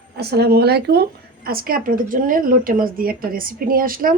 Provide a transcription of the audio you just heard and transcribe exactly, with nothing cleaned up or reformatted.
আসসালামু আলাইকুম। আজকে আপনাদের জন্য লোটে মাছ দিয়ে একটা রেসিপি নিয়ে আসলাম।